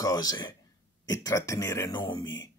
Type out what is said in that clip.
cose e trattenere nomi.